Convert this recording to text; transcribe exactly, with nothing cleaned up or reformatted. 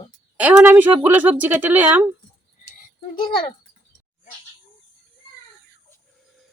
এখন আমি সবগুলো সবজি কেটে লইয়াম।